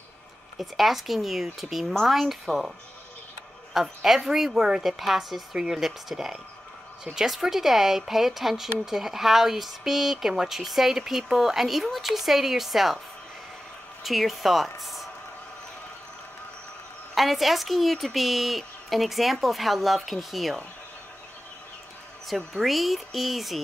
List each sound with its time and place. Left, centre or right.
0.6 s speech: centre
3.7 s a woman's voice: centre
14.0 s speech: centre
17.1 s speech: centre
22.3 s speech: centre